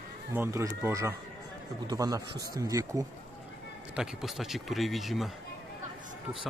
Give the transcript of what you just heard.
Mądrość Boża, wybudowana w VI wieku w takiej postaci, której widzimy tu w.